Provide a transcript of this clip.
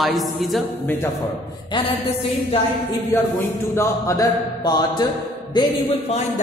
Eyes is a metaphor. And at the same time, if you are going to the other part, then you will find.